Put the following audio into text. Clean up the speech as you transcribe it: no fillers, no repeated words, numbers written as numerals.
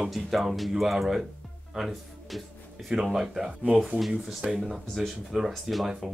Deep down who you are, right? And if you don't like that, more for you for staying in that position for the rest of your life and